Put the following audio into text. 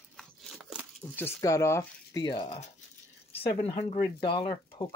Just got off the $700